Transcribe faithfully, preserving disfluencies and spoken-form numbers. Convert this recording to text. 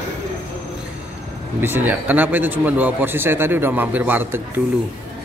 Habisin ya. Kenapa itu cuma dua porsi? Saya tadi udah mampir warteg dulu.